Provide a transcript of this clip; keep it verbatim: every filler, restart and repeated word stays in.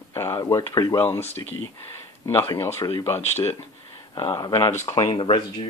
Uh, it worked pretty well on the sticky. Nothing else really budged it. Uh, then I just cleaned the residue.